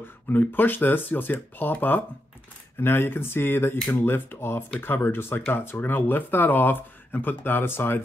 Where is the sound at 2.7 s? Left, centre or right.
Left.